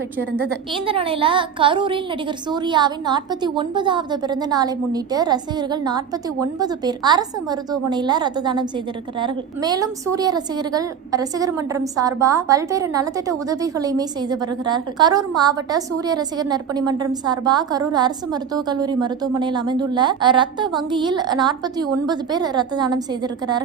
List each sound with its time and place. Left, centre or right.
0.9 s a woman's voice: centre